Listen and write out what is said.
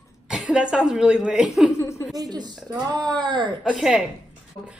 That sounds really lame. We just start. Okay.